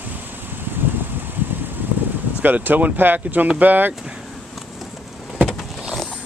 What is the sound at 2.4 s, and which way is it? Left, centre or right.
Speech, right.